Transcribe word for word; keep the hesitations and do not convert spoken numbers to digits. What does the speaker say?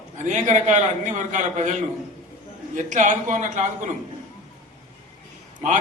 అనేక రకాల అన్ని వర్గాల ప్రజలను ఎట్లా ఆదుకోనట్లు ఆదుకున్నాం. మా.